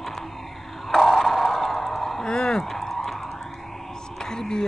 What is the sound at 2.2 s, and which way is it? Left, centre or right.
Speech, centre.